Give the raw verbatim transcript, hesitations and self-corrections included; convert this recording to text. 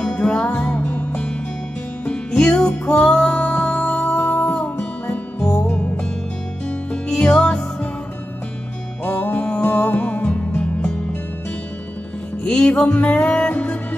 Dry. You come and pour yourself on me. If a man could